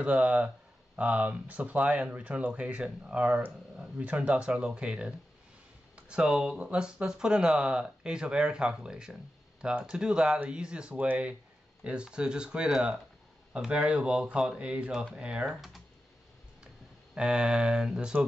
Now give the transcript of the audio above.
The supply and return location are return ducts are located. So let's put in a age of error calculation. To do that, the easiest way is to just create a variable called age of error, and this will